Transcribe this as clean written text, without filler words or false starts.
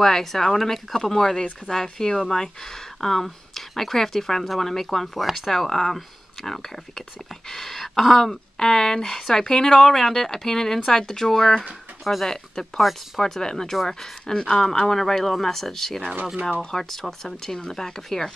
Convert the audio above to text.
So I want to make a couple more of these because I have a few of my my crafty friends I want to make one for. So I don't care if you can see me. And so I painted all around it. I painted inside the drawer, or the parts of it in the drawer. And I want to write a little message, you know, love Mel, hearts 1217 on the back of here.